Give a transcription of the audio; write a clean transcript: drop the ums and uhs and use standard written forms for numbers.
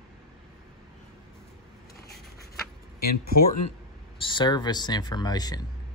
Important service information.